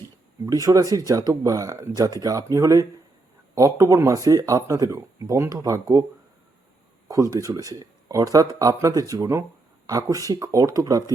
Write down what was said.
বৃষরাশির জাতক বা জাতিকা আপনি হলে অক্টোবর মাসে আপনাদেরও বন্ধ ভাগ্য খুলতে চলেছে, অর্থাৎ আপনাদের জীবনও আকস্মিক অর্থপ্রাপ্তি।